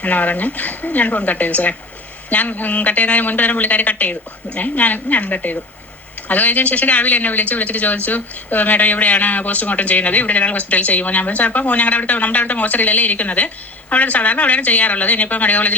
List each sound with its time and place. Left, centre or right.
0.0 s speech: left